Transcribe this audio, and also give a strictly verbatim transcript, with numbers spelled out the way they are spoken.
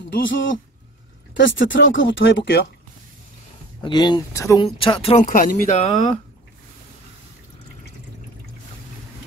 누수 테스트 트렁크부터 해볼게요. 여긴 자동차 트렁크 아닙니다.